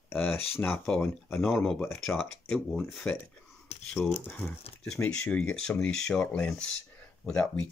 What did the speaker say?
snap on. A normal bit of track, it won't fit. So just make sure you get some of these short lengths with that wee